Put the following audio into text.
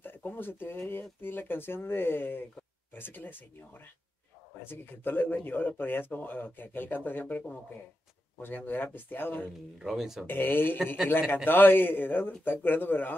¿Cómo se te veía a ti la canción de? Parece que la señora. Parece que cantó la señora, pero ya es como que aquel canta siempre como si anduviera pisteado, ¿eh? El Robinson. Ey, y la cantó y no, se está curando, pero no.